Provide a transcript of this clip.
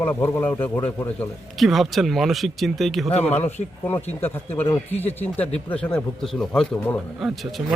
ভোরবেলা উঠে ঘুরে পড়ে চলে। কি ভাবছেন, মানসিক চিন্তায় কি হতে পারে? হ্যাঁ, মানসিক কোনো চিন্তা থাকতে পারে, কি যে চিন্তা ডিপ্রেশনে ভুগতেছিল হয়তো মনে হয়। আচ্ছা আচ্ছা।